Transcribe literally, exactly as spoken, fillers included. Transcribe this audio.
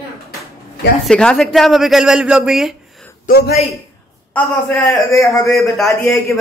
क्या सिखा सकते हैं आप हमें कल वाले ब्लॉग में ये? तो भाई अब आपने हमें बता दिया है कि।